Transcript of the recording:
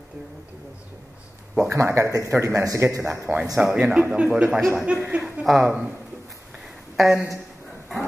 There with the rest of us. Well, come on, I got to take 30 minutes to get to that point, so, you know, don't blow the punchline. And